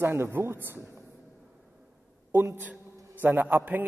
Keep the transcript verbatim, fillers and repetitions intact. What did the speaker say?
Seine Wurzel und seine Abhängigkeit.